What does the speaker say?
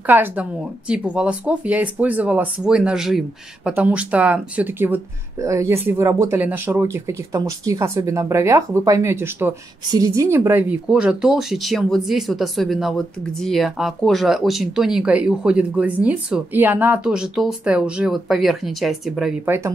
Каждому типу волосков я использовала свой нажим, потому что все-таки вот если вы работали на широких каких-то мужских, особенно бровях, вы поймете, что в середине брови кожа толще, чем вот здесь вот, особенно вот где кожа очень тоненькая и уходит в глазницу, и она тоже толстая уже вот по верхней части брови. Поэтому